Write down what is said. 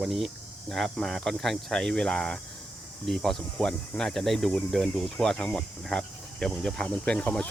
วันนี้นะครับมาค่อนข้างใช้เวลา ดีพอสมควร น่าจะได้ดูเดินดูทั่วทั้งหมดนะครับ เดี๋ยวผมจะพาเพื่อนๆเข้ามา